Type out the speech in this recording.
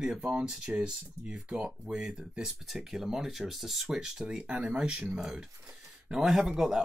The advantages you've got with this particular monitor is to switch to the animation mode. Now I haven't got that